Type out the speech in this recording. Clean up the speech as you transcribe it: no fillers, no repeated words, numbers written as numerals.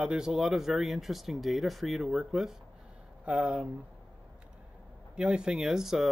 There's a lot of very interesting data for you to work with. The only thing is,